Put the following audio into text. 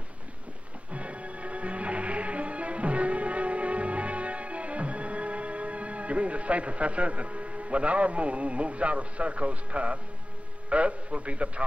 You mean to say, Professor, that when our moon moves out of Serko's path, Earth will be the top?